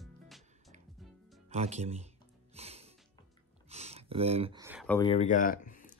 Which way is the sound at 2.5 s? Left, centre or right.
Centre.